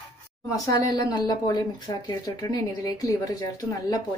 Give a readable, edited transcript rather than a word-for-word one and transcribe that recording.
മസാലയെല്ലാം നല്ല പോലെ മിക്സ് ആക്കി എടുത്തിട്ടുണ്ട്. ഇനി ഇതിലേക്ക് ലിവർ ചേർത്ത് നല്ല പോലെ